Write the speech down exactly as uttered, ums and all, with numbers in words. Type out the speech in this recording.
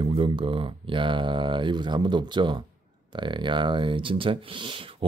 묻은 거. 야, 이거 아무도 없죠. 야, 진짜.